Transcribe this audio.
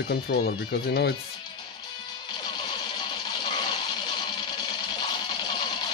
The controller, because you know it's.